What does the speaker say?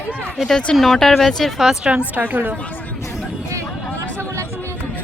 এটা হচ্ছে 9টার ব্যাচের first run start হলো।